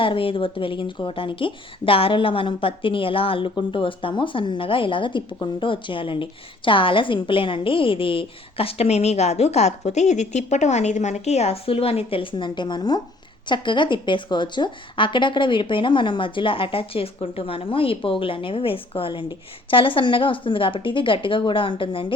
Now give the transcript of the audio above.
65 ఒత్తు వెలిగించుకోవటానికి దారంలో మనం పత్తిని ఎలా అల్లుకుంటూ వస్తామో సన్నగా ఇలాగ తిప్పుకుంటూ వచ్చేయాలండి. చాలా సింపులేనండి, ఇది కష్టమేమీ కాదు. కాకపోతే ఇది తిప్పటం అనేది మనకి ఆ సులువు అనేది తెలిసిందంటే మనము చక్కగా తిప్పేసుకోవచ్చు. అక్కడక్కడ విడిపోయినా మనం మధ్యలో అటాచ్ చేసుకుంటూ మనము ఈ పోగులు అనేవి వేసుకోవాలండి. చాలా సన్నగా వస్తుంది కాబట్టి ఇది గట్టిగా కూడా ఉంటుందండి.